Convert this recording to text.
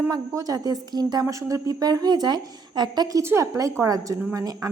মাখবো যাতে স্কিনটা আমার সুন্দর প্রিপেয়ার হয়ে যায় একটা কিছু অ্যাপ্লাই করার জন্য। মানে।